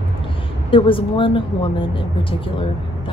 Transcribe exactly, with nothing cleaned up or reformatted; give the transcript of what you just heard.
There was one woman in particular that